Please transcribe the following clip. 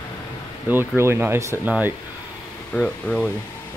They look really nice at night. Really.